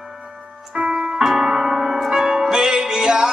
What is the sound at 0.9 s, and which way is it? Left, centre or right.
Music, centre.